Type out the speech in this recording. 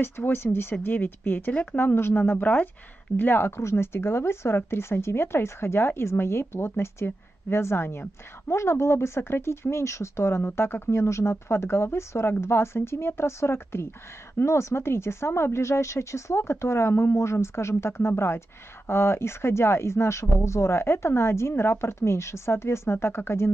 То есть 89 петелек нам нужно набрать для окружности головы 43 сантиметра, исходя из моей плотности вязания. Можно было бы сократить в меньшую сторону, так как мне нужен обхват головы 42 сантиметра, 43. Но смотрите, самое ближайшее число, которое мы можем, скажем так, набрать, исходя из нашего узора, это на один раппорт меньше. Соответственно, так как один